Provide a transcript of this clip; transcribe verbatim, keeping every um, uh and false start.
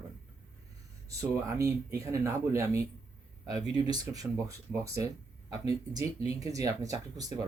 So আমি এখানে না বলে আমি video description box বক্সে আপনি যে লিঙ্কে যে আপনি চাকরি খুঁজতে পারবেন।